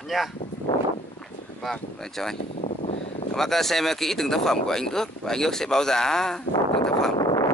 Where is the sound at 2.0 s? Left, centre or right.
Centre.